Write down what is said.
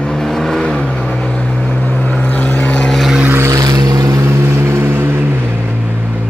(no speech)